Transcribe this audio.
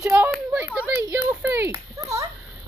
John, let them eat your feet. Come on.